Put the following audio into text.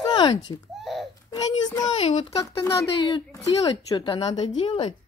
Сантик, я не знаю, вот как-то надо ее делать, что-то надо делать.